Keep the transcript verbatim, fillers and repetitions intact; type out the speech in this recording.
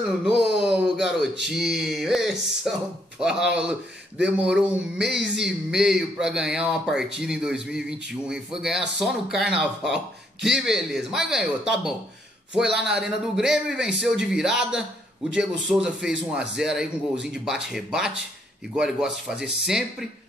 Ano novo, garotinho. Ei, São Paulo demorou um mês e meio para ganhar uma partida em dois mil e vinte e um, hein? Foi ganhar só no Carnaval. Que beleza, mas ganhou, tá bom. Foi lá na Arena do Grêmio e venceu de virada. O Diego Souza fez um a zero aí com um golzinho de bate-rebate, igual ele gosta de fazer sempre.